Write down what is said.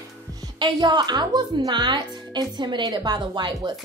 And y'all, I was not intimidated by the white whatsoever.